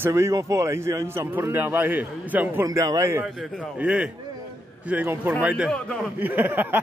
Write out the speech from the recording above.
Said, where you gonna fall at? He said, I'm gonna put him down right here. He said, I'm gonna put him down right here. Yeah. He said, he gonna put him right there.